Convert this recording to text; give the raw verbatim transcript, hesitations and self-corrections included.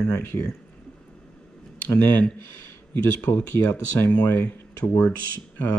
Right here. And then you just pull the key out the same way towards uh,